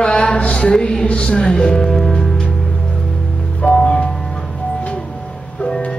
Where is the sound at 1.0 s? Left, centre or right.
Left.